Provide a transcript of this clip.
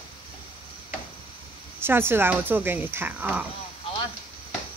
下次来我做给你看啊。哦，好啊。